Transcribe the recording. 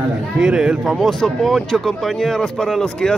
Mire, el famoso poncho, compañeros, para los que ya